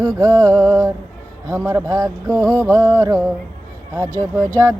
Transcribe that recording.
ঘর, আমার ভাগ্য ভর আজব জাদু।